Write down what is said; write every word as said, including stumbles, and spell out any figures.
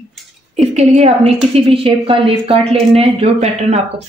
इसके लिए आपने किसी भी शेप का लीफ काट लेना है, जो पैटर्न आपको।